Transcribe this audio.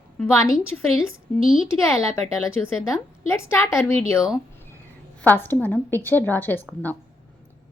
1 inch frills నీట్గా ఎలా పెట్టాలో చూసేద్దాం. Let's start our video. First మనం పిక్చర్ డ్రా చేసుకుందాం.